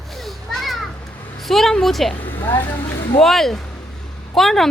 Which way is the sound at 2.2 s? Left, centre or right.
Left.